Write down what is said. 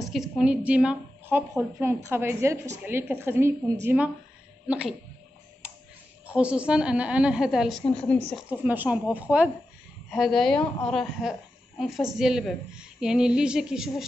خاصك تكوني ديما propre، ال plan de travail ديالك فاش عليك كتخدمي يكون ديما نقي. خصوصا أنا هذا علاش كنخدم surtout في ma chambre froide، هدايا راه en face ديال الباب، يعني اللي جا كيشوف.